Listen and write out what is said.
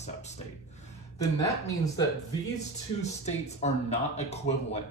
State, then that means that these two states are not equivalent.